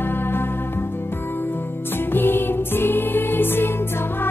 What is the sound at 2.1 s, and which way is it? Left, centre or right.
Music, left.